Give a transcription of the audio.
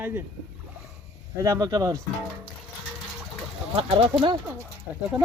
এই যে আমরা একটা ভাবছি, আর আছে না, একটা আছে না।